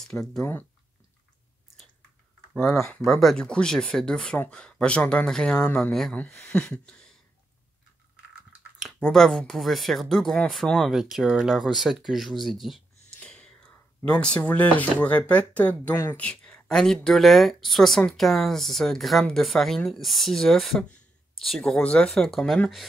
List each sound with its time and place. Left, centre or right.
0.0 s speech: centre
2.5 s speech: centre
9.1 s speech: centre
13.2 s speech: centre